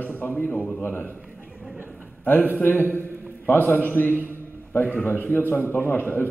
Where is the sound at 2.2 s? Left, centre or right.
Left.